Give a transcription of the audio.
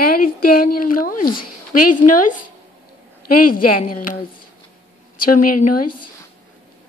Where is Daniel nose? Where is nose? Where is Daniel nose? Show me your nose.